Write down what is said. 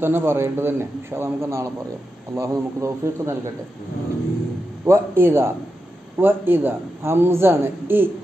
തന്നെ പറയേണ്ടത് തന്നെ. പക്ഷെ അത് നമുക്ക് നാളെ പറയാം. അള്ളാഹു നമുക്ക് തൗഫീഖ് നൽകട്ടെ. വ ഇദ, വ ഇദ ഹംസാണ്. ഇ.